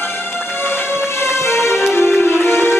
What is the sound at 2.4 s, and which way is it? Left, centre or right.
Music, left.